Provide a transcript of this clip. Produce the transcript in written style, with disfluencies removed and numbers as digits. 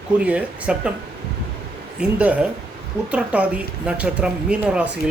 கூறிய இந்த உத்திரட்டாதி நட்சத்திரம் மீனராசியில்.